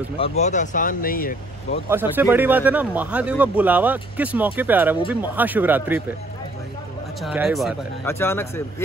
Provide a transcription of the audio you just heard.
और बहुत आसान नहीं है, बहुत और सबसे बड़ी बात है ना, महादेव का बुलावा किस मौके पे आ रहा है, वो भी महाशिवरात्रि पे। वही तो, अचानक से बना है। क्या ही बात है। अचानक से।